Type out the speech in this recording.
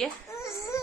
है।